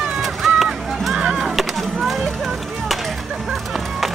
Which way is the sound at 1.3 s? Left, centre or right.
Centre.